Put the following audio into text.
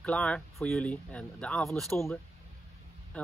Klaar voor jullie en de avonden stonden. En